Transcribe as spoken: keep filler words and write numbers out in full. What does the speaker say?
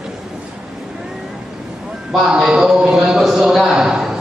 บ้านใหญ่โตมีเงินก็ซื้อได้